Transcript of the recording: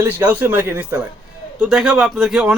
Gausia market নিচতলায়। তো দেখাবো আপনাদেরকে।